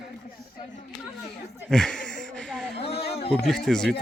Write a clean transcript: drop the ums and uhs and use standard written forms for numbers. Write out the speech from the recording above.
Побігти звідти.